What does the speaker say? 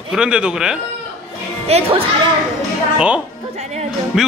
그런데도 그래? 네, 더 잘해야죠. 어? 더 잘해야죠. 미국.